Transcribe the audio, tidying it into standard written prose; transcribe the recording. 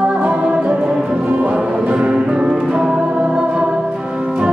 (no speech)